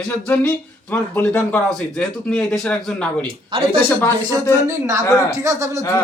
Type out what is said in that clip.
দেশের জন্য তোমার বলিদান করা উচিত, যেহেতু তুমি এই দেশের একজন নাগরিক। আরে এই দেশে বাস দেশের জন্য নাগরিক, ঠিক আছে, তাহলে।